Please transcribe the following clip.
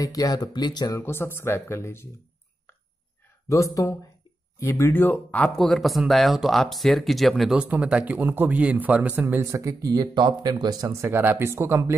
किया है तो प्लीज़ चैनल को सब्सक्राइब कर लीजिए। दोस्तों, ये वीडियो आपको अगर पसंद आया हो तो आप शेयर कीजिए अपने दोस्तों में, ताकि उनको भी ये इन्फॉर्मेशन मिल सके कि ये टॉप 10 क्वेश्चन अगर आप इसको कंप्लीट।